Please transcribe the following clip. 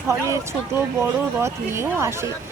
ঘরের ছোট বড় রথ নিয়েও আসে।